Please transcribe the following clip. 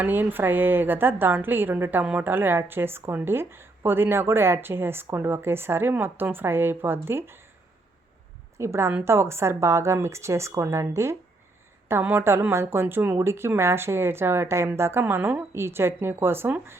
Onion fry అయ్యాయి కదా, దాంట్లో ఈ 2 టమోటాలు యాడ్ చేసుకోండి. పుదీనా కూడా యాడ్ చేసేసుకోండి ఒకేసారి, మొత్తం ఫ్రై అయిపోద్ది. ఇప్పుడు అంతా ఒకసారి బాగా మిక్స్ చేసుకోండి. టమోటాలు మనం కొంచెం ఉడికి మ్యాష్ అయ్యే టైం దాకా మనం ఈ చట్నీ కోసం.